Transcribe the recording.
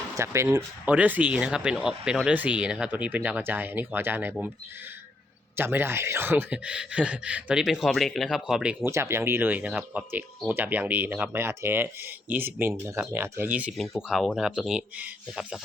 จะเป็นออเดอร์ C นะครับเป็นออเดอร์ C นะครับตัวนี้เป็นดาวกระจายอันนี้ขออาจารย์ไหนผม จำไม่ได้พี่น้อง ตัวนี้เป็นขอบเหล็กนะครับ ขอบเหล็กหูจับอย่างดีเลยนะครับ ขอบเหล็กหูจับอย่างดีนะครับไม้อัดแท้ 20 มิลนะครับไม้อัดแท้ 20 มิลภูเขานะครับ ตัวนี้นะครับสภาพ